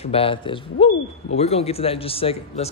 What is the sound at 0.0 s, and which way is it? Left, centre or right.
Speech, centre.